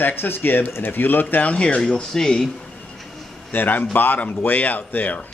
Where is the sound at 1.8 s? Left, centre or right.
Centre.